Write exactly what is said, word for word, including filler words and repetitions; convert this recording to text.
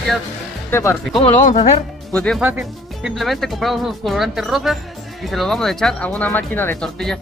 De Barbie. ¿Cómo lo vamos a hacer? Pues bien fácil, simplemente compramos unos colorantes rosas y se los vamos a echar a una máquina de tortillas.